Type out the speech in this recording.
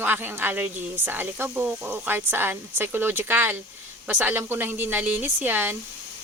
Yung aking allergy sa alikabok o kahit saan, psychological. Basta alam ko na hindi nalinis yan.